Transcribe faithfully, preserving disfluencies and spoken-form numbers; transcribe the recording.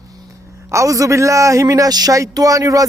আউযুবিল্লাহি মিনাশ শাইতানির।